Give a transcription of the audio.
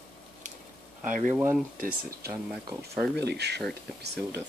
Hi everyone, this is John Michael for a really short episode of